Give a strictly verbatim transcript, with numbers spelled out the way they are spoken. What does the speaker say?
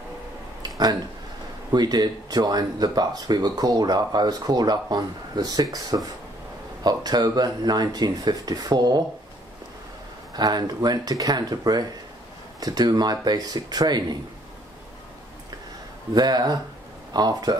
And we did join the bus. We were called up. I was called up on the sixth of October nineteen fifty-four and went to Canterbury to do my basic training. There, after